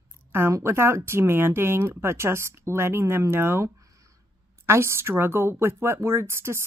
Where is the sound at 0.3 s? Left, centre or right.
Right.